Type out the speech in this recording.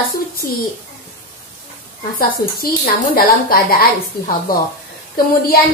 Suci. Masa suci namun dalam keadaan istihadhah. Kemudian